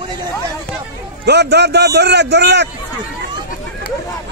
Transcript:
ধর ধর ধর, ধরে রাখ, ধরে রাখ।